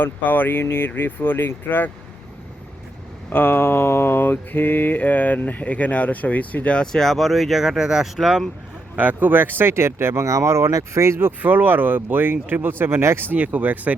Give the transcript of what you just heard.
Power unit, refueling truck. Okay, and এখানে আরও সব হিস্ট্রি দেওয়া আছে। আবারও এই জায়গাটাতে আসলাম, খুব এক্সাইটেড এবং আমার অনেক ফেসবুক ফলোয়ারও বোয়িং 777X নিয়ে খুব এক্সাইটেড।